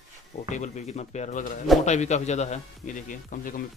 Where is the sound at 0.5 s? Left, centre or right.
Left.